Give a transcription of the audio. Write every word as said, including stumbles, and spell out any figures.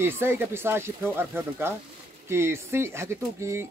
Sei ka pisa si pheu ar pheu dengka ki si hakitu ki.